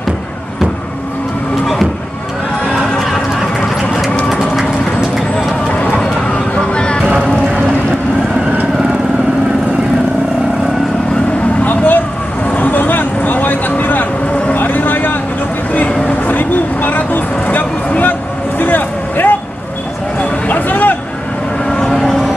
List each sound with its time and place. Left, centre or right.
4.3 s vehicle: centre
6.2 s a sound: centre
11.6 s a sound: left
12.5 s vehicle: left
20.4 s vehicle: left
21.6 s vehicle: centre
21.9 s vehicle: centre